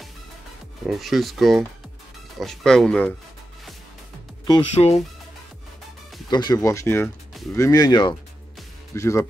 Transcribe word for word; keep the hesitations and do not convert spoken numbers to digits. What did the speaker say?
To wszystko jest aż pełne tuszu i to się właśnie wymienia, gdy się